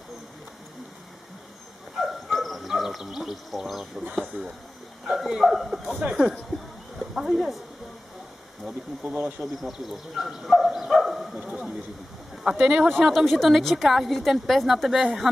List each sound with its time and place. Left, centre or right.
2.0 s dog: centre
4.1 s a woman's voice: centre
9.0 s speech: right
9.4 s speech: centre
12.4 s speech: centre
12.9 s a woman's voice: centre